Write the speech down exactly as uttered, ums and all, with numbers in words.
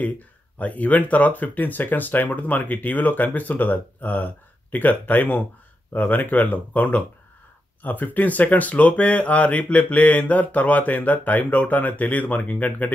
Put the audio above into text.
ఆ ఈవెంట్ తర్వాత fifteen seconds time ఉంటుంది, మనకి టీవీలో కనిపిస్తుంటుంది టికర్ టైము వెనక్కి వెళ్ళడం, కౌంట్ డౌన్. ఆ ఫిఫ్టీన్ సెకండ్స్ లోపే ఆ రీప్లే ప్లే అయిందా తర్వాత అయిందా, టైం డౌట్ అనేది తెలియదు మనకి, ఎందుకంటే.